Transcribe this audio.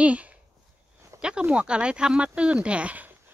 นี่ จักกะหมวกอะไรทำมาตื้นแท้